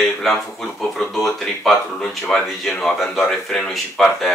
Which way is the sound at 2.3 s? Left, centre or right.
Centre.